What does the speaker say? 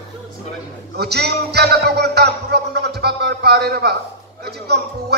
O cin tenda to ko tan puro ko non te ba pare ba ka ci kom pu.